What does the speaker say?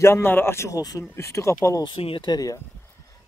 Yanları açık olsun, üstü kapalı olsun yeter ya.